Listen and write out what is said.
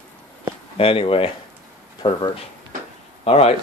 Anyway, pervert. All right.